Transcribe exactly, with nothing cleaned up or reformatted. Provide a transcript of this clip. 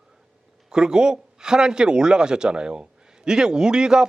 그리고 하나님께로 올라가셨잖아요. 이게 우리가.